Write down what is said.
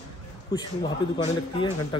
कुछ वहाँ पे दुकानें लगती है घंटा।